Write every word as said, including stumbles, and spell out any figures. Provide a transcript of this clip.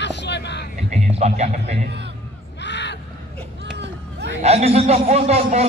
देखते हैं इस बार क्या करते हैं। And this is the full toss ball.